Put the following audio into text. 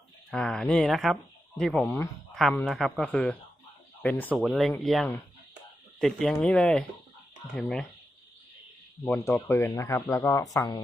นี่นะครับที่ผมทำนะครับก็คือ เป็นศูนย์เล็งเอียง ติดเอียงนี้เลย เห็นไหม บนตัวปืนนะครับ แล้วก็ฝั่ง